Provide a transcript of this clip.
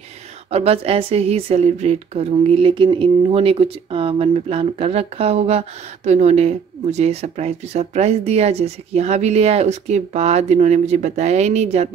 और बस ऐसे ही सेलिब्रेट करूँगी। लेकिन इन्होंने कुछ मन में प्लान कर रखा होगा तो इन्होंने मुझे सरप्राइज़ पे सरप्राइज़ दिया, जैसे कि यहाँ भी ले आए। उसके बाद इन्होंने मुझे बताया ही नहीं, जाते।